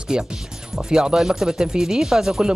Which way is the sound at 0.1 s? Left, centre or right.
Centre.